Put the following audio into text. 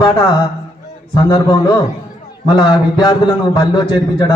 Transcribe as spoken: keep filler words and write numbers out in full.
పాట సందర్భంలో మళ్ళా విద్యార్థులను బడిలో చేర్పించడానికి.